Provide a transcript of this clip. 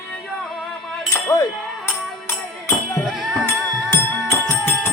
ஓய்.